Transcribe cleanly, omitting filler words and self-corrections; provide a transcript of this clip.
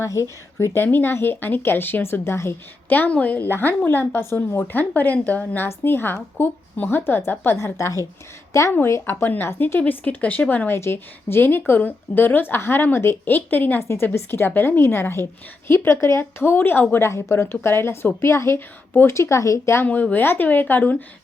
आहे, व्हिटॅमिन आहे आणि कॅल्शियमसुद्धा आहे. त्यामुळे लहान मुलांपासून मोठ्यांपर्यंत नाचणी हा खूप महत्त्वाचा पदार्थ आहे. त्यामुळे आपण नाचणीचे बिस्किट कसे बनवायचे, जेणेकरून दररोज आहारामध्ये एक तरी नाचणीचं बिस्किट आपल्याला मिळणार आहे. ही प्रक्रिया थोडी अवघड आहे, परंतु करायला सोपी आहे, पौष्टिक आहे. त्यामुळे वेळात वेळ काढून.